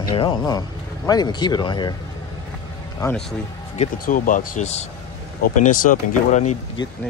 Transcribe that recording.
Here, I don't know. I might even keep it on here. Honestly, forget the toolbox. Just open this up and get what I need. Get.